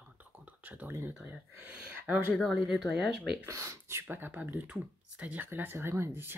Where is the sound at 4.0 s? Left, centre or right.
Right.